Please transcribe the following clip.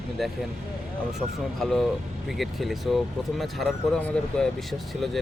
আপনি দেখেন আমরা সবসময় ভালো ক্রিকেট খেলি। সো প্রথম ম্যাচ হারার পরেও আমাদের বিশ্বাস ছিল যে।